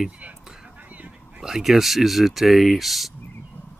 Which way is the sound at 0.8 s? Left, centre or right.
Right.